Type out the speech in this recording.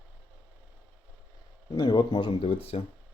Ну і от можемо дивитися.